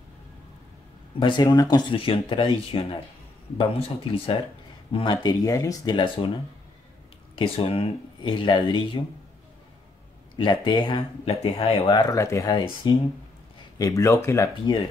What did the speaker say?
Va a ser una construcción tradicional. Vamos a utilizar materiales de la zona que son el ladrillo, la teja, la teja de barro, la teja de zinc, el bloque, la piedra.